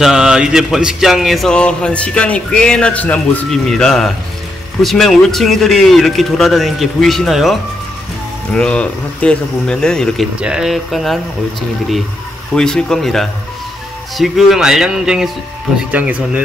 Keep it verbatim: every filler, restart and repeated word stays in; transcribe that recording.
자, 이제 번식장에서 한 시간이 꽤나 지난 모습입니다. 보시면 올챙이들이 이렇게 돌아다니는 게 보이시나요? 어, 확대해서 보면은 이렇게 짤까난 올챙이들이 보이실 겁니다. 지금 알약농장의 번식장에서는